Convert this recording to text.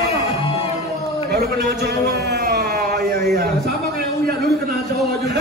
Baru kenal cowok. Iya. Sama kayak Uya dulu kenal cowok juga.